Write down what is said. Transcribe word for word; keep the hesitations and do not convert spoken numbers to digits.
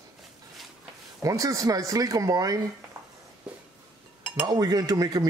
Once it's nicely combined, now we're going to make a